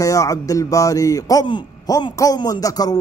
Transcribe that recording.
يا عبد الباري قم، هم قوم ذكروا.